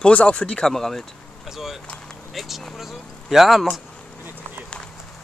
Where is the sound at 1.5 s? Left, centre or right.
Centre.